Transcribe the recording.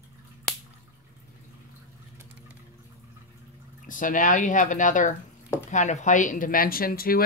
So now you have another kind of height and dimension to